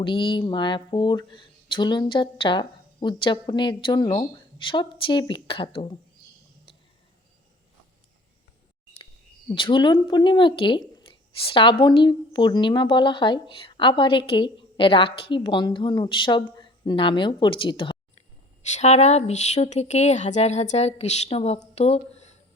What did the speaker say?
পুরী, মায়াপুর ঝুলনযাত্রা উদযাপনের জন্য সবচেয়ে বিখ্যাত। ঝুলন পূর্ণিমাকে শ্রাবণী পূর্ণিমা বলা হয়, আবার একে রাখি বন্ধন উৎসব নামেও পরিচিত হয়। সারা বিশ্ব থেকে হাজার হাজার কৃষ্ণভক্ত।